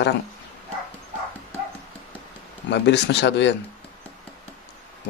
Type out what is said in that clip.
Parang mabilis masyado yan.